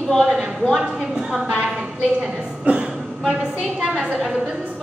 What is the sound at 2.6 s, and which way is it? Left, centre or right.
Speech, right.